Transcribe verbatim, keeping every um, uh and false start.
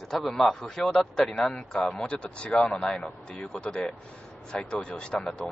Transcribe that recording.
多分まあ不評だったり、なんかもうちょっと違うのないのっていうことで再登場したんだと。